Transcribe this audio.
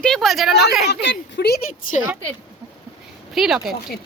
ঠিক বলছে, এটা লকেট। ফ্রি দিচ্ছে। Free Locket.